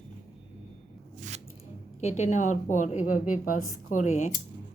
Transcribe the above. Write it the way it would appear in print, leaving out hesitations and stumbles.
কেটে নেওয়ার পর এভাবে বাস করে।